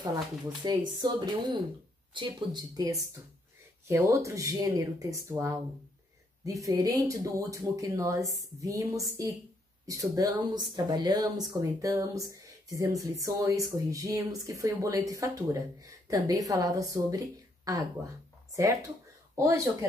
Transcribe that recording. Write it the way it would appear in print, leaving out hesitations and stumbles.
Falar com vocês sobre um tipo de texto, que é outro gênero textual, diferente do último que nós vimos e estudamos, trabalhamos, comentamos, fizemos lições, corrigimos, que foi o boleto e fatura. Também falava sobre água, certo? Hoje eu quero